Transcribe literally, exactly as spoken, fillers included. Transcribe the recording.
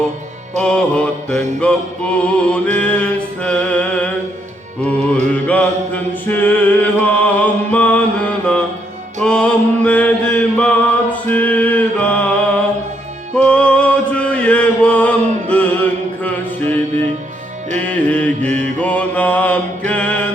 헛된 것뿐일세. 불같은 시험 많으나 겁내지 맙시다. 구주의 권능 크시니 이기고 남게.